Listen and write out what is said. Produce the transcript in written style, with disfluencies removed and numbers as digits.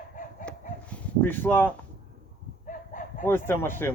Пішла ось ця машина.